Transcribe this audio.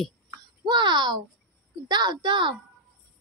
Wow! দাও দাও।